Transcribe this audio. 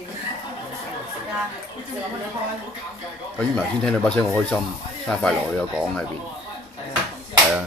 阿于文先聽到把聲好開心，生日快樂，佢有講喺邊。係啊。